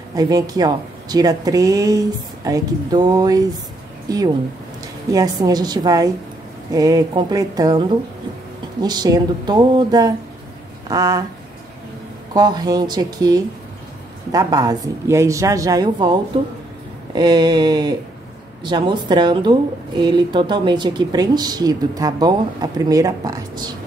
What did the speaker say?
Aí vem aqui, ó, tira 3, aí aqui 2 e 1. E assim a gente vai completando, enchendo toda a corrente aqui da base. E aí, já já eu volto, já mostrando ele totalmente aqui preenchido, tá bom? A primeira parte.